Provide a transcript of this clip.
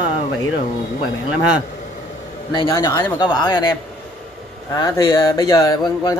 Vỉ rồi cũng bài bản lắm ha. Này nhỏ nhỏ nhưng mà có vỏ nha anh em. Thì bây giờ Quang.